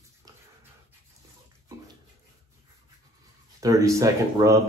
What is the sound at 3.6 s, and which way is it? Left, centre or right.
Speech, centre.